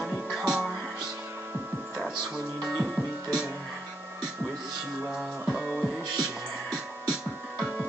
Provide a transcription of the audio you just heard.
Cars, that's when you need me there. With you I'll always share.